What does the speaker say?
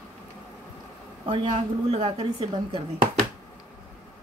और यहाँ ग्लू लगाकर इसे बंद कर दें।